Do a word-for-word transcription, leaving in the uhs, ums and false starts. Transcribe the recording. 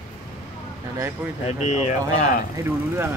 เดี๋ยวให้ปุ้ย ใช้ดี เอาให้อ่านให้ดูรู้เรื่อง